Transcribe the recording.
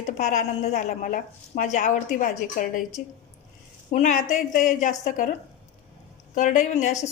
तर फार आनंद झाला मला. माझी आवडती भाजी करडईची. उन्हाळ्यातही ते जास्त करून करडई म्हणजे अशी.